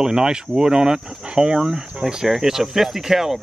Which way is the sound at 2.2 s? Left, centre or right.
Centre.